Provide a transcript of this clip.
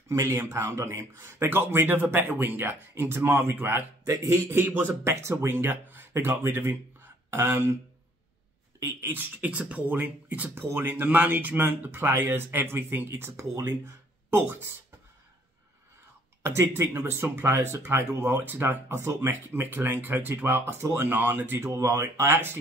Million on him. They got rid of a better winger in Demarai Gray. He was a better winger. They got rid of him. It's appalling. It's appalling. The management, the players, everything. It's appalling. But I did think there were some players that played all right today. I thought Mykolenko did well. I thought Onana did all right. I actually